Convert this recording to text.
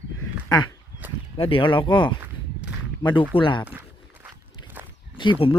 อ่ะ แล้วเดี๋ยวเราก็ มาดูกุหลาบ ที่ผม